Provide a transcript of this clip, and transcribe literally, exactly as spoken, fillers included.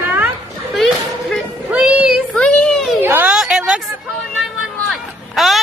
Please, please, please. Oh, it looks. Call nine one one. Oh.